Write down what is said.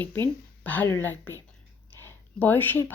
দেখবেন ভালো লাগবে। বয়সের।